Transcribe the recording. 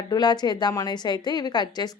లడ్డులా చేద్దాం అనేసి అయితే ఇవి కట్ చేసి.